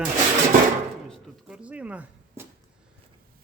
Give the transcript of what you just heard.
Ось тут корзина.